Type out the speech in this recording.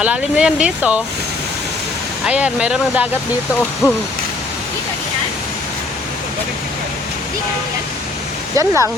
Malalim na yan dito. Ayan, mayroon ng dagat dito. Diyan lang.